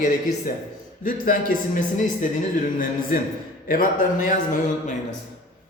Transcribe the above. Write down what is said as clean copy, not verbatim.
Gerekirse lütfen kesilmesini istediğiniz ürünlerinizin ebatlarını yazmayı unutmayınız.